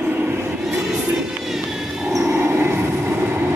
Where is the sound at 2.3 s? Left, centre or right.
Right.